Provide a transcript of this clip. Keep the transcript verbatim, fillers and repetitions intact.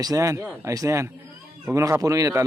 Ayos na yan. Ayos na yan. Huwag mo na kapunuin at.